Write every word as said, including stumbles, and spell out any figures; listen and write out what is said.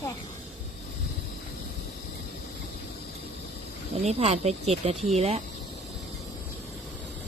ใช่ค่ะ ตอนนี้ผ่านไปเจ็ดนาทีแล้ว